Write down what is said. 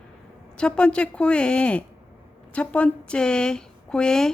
첫 번째 코에